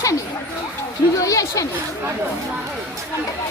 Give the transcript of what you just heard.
ရှက်နေလူပြိုကြီးကရှက်နေ။